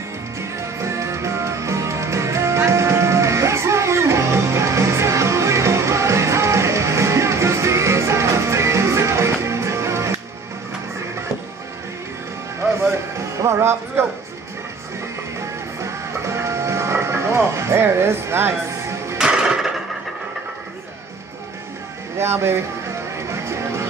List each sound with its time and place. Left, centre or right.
0.6 s music: right
12.7 s music: right
15.3 s music: right
19.1 s music: centre
22.2 s speech: right
23.1 s music: right